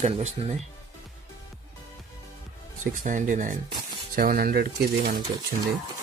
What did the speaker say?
కనిపిస్తుంది. 699, 700కి ఇది మనకి వచ్చింది.